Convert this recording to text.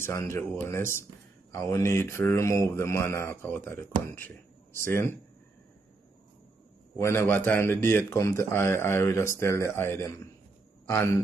Andrew Holness, and we need to remove the monarch out of the country. See? Whenever time the date come to I will just tell the I them. And